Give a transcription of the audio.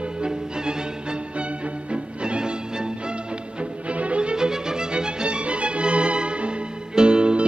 (no speech)